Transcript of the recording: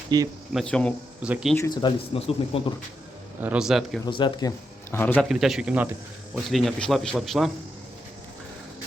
І на цьому закінчується. Далі наступний контур розетки. Ага, розетки дитячої кімнати. Ось лінія пішла, пішла, пішла.